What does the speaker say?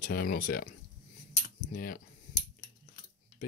Terminals out. Now,